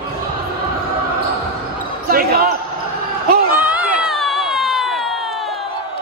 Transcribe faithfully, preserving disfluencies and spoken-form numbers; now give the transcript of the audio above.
再一个。